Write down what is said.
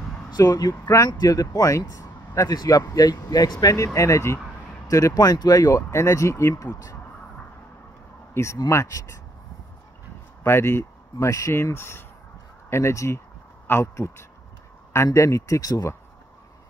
So you crank till the point, that is, you are expending energy to the point where your energy input is matched by the machine's energy output, and then it takes over.